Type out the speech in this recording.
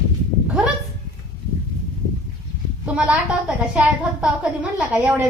खरंच तुम्हाला आठवतं का, शाळेत होता तेव्हा कधी म्हणला का एवढ्या?